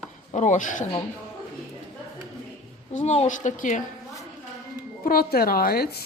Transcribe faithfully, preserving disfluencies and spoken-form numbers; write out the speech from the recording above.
Розчином. Знову ж таки, протирається.